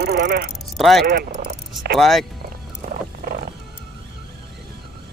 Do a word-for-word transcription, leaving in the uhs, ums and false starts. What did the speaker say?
Strike. Strike.